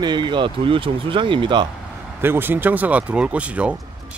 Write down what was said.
여기가 두류 정수장입니다. 대구 신청서가 들어올 곳이죠.